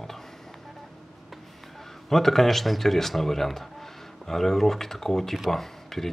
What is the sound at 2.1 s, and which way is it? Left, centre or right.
Speech, centre.